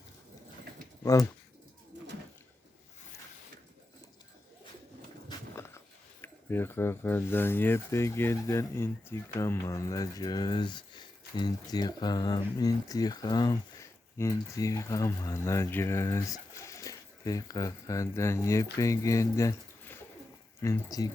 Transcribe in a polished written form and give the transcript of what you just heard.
Al. PKK'dan, YPG'den intikam alacağız. İntikam, intikam, intikam alacağız. PKK'dan, YPG'den intikam.